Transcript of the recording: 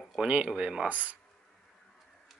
ここに植えます。